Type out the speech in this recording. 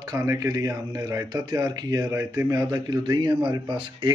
खाने के लिए हमने रायता तैयार किया है। रायते में आधा किलो दही है हमारे पास, एक।